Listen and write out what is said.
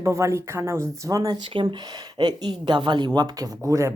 Subskrybowali kanał z dzwoneczkiem i dawali łapkę w górę.